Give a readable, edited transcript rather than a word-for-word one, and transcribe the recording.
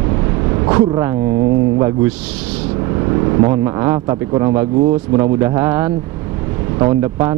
Kurang bagus. Mohon maaf tapi kurang bagus. Mudah-mudahan tahun depan.